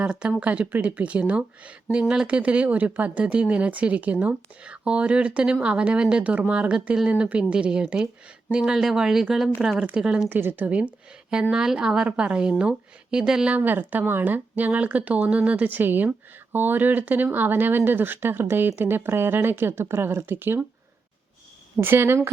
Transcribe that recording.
അനർത്ഥം കരുപ്പിടിപ്പിക്കുന്നു. നിങ്ങൾക്കെതിരെ ഒരു പദ്ധതി നനച്ചിരിക്കുന്നു. ഓരോരുത്തനും അവനവന്റെ ദുർമാർഗത്തിൽ നിന്ന് പിന്തിരിയട്ടെ. നിങ്ങളുടെ വഴികളും പ്രവൃത്തികളും തിരുത്തുവിൻ. എന്നാൽ അവർ പറയുന്നു, ഇതെല്ലാം വ്യർത്ഥമാണ്, ഞങ്ങൾക്ക് തോന്നുന്നത് ചെയ്യും. ഓരോരുത്തനും അവനവന്റെ ദുഷ്ടഹൃദയത്തിന്റെ പ്രേരണയ്ക്കൊത്ത് പ്രവർത്തിക്കും. ജനം.